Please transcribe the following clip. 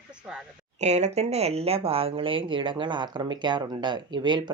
സ്വാഗതം. ഏലത്തിന്റെ എല്ലാ ഭാഗങ്ങളെയും കീടങ്ങൾ ആക്രമിക്കാറുണ്ട്. ഇവയിൽ.